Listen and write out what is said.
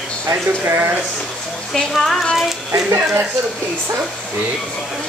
Hi, Lucas. Say hi. Hi, Lucas. That little piece, huh? See?